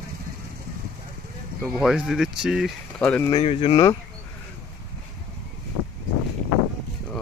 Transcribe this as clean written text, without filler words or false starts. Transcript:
তো ভয়েস দিয়ে দিচ্ছি, কারেন্ট নেই ওই জন্য।